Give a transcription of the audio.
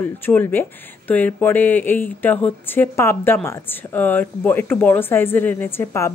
চলবে। তো এরপরে এইটা হচ্ছে পাবদা মাছ, একটু বড় সাইজের এনেছে।